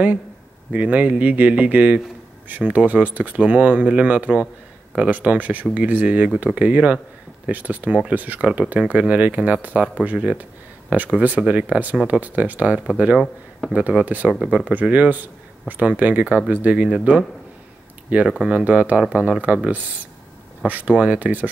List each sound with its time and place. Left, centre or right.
0.7 s speech: right
13.2 s speech: centre
13.7 s speech: right
18.1 s speech: right